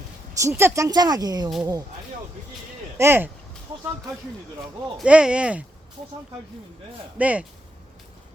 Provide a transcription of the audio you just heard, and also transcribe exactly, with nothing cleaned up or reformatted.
진짜 짱짱하게 해요. 아니요, 그게 예, 토산칼슘이더라고. 예, 예. 토산칼슘인데 네.